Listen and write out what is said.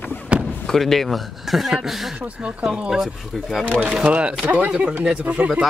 Kur Deima? Ne, ten prašau smilkalų. Atsiprašau, kaip kvepia. Oi, Pala. Sakau, atsiprašau, neatsiprašau, bet.